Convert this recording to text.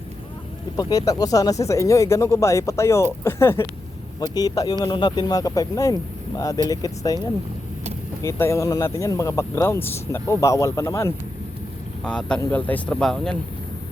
Ipakita ko sana siya sa inyo. Eh, ganun ko ba? Ipatayo. Makita yung ano natin mga ka-59. Mga delicates tayo yan. Makita yung ano natin yan, mga backgrounds. Nako, bawal pa naman. Matanggal tayo sa trabaho niyan.